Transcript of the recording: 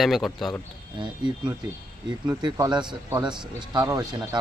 MA করতো Agartala. ইকনুতি college স্টারও হয়েছে না।